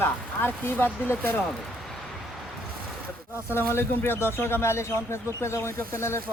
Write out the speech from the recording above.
আর কি বাদ দিলে 13 হবে? আসসালামু আলাইকুম প্রিয় দর্শক, আমি আলী শাহন ফেসবুক পেজ এবং ইউটিউব চ্যানেলের।